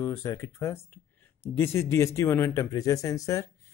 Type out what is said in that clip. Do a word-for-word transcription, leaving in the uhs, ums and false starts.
Circuit first. This is D S T one one temperature sensor.